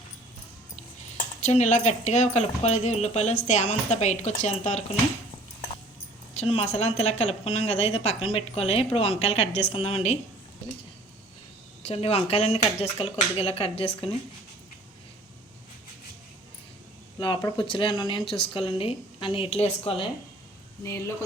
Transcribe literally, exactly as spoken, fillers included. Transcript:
చూడండి, ఇలా గట్టిగా కలుపుకోవాలి. ఇది ఉల్లిపాయలు తేమ అంతా బయటకు వచ్చేంత వరకుని. చూడండి, మసాలా అంతా ఇలా కలుపుకున్నాం కదా, ఇది పక్కన పెట్టుకోవాలి. ఇప్పుడు వంకాయలు కట్ చేసుకుందామండి. చూడండి, వంకాయలన్నీ కట్ చేసుకోవాలి. కొద్దిగా ఇలా కట్ చేసుకుని లోపల పుచ్చులు ఏమైనా ఉన్నాయని చూసుకోవాలండి. ఆ నీటిలో వేసుకోవాలి. నీళ్ళు.